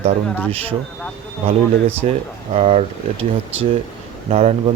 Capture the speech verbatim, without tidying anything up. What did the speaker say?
দারুণ দৃশ্য, ভালোই লেগেছে। আর এটি হচ্ছে নারায়ণগঞ্জ।